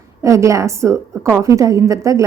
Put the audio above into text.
Glass coffee తాగిన తర్వాత.